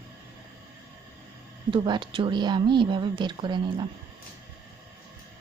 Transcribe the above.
দুবার জড়িয়ে আমি এইভাবে বের করে নিলাম।